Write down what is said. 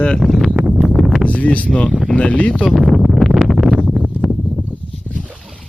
Це, звісно, не літо.